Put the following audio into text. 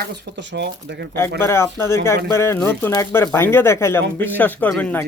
কাগজপত্র সহ দেখেন। একবারে আপনাদেরকে একবারে নতুন একবারে ভাঙ্গে দেখাইলাম, বিশ্বাস করবেন না।